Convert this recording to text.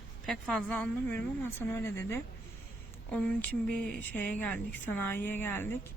Pek fazla anlamıyorum ama Hasan öyle dedi. Onun için bir şeye geldik, sanayiye geldik.